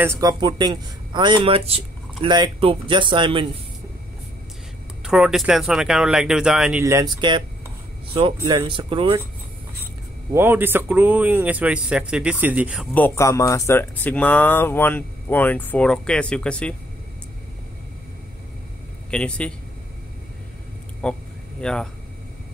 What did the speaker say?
Lens cap putting, I much like to just, I mean, throw this lens from my camera like this without any lens cap. So let me screw it. Wow, this screwing is very sexy. This is the Bokeh Master Sigma 1.4. Okay, as you can see. Can you see? Oh yeah.